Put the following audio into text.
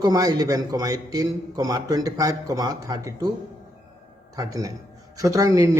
11, 18, 25, 32, 39। সুতরাং নির্ণয়।